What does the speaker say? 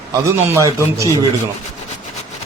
അത് നന്നായിട്ടൊന്ന് ചീവിയെടുക്കണം.